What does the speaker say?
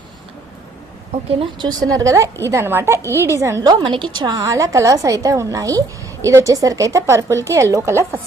ఓకేనా? చూస్తున్నారు కదా, ఇదనమాట. ఈ డిజైన్లో మనకి చాలా కలర్స్ అయితే ఉన్నాయి. ఇది వచ్చేసరికి అయితే పర్పుల్కి ఎల్లో కలర్.